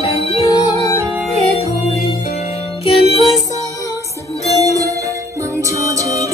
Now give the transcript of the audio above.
Đành nhớ thế thôi, kèm với gió giận cơn mưa, mong cho trời.